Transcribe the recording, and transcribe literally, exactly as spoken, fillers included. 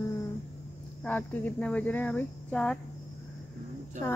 रात के कितने बज रहे हैं अभी? चार। चार।